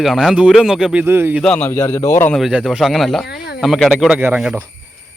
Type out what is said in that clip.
കാണാം. ഞാൻ ദൂരെ നോക്കിയപ്പോൾ ഇതാണെന്നാ വിചാരിച്ചത്, ഡോറാണെന്ന് വിചാരിച്ചത്. പക്ഷെ അങ്ങനല്ല, നമുക്ക് ഇടയ്ക്കൂടെ കയറാം കേട്ടോ.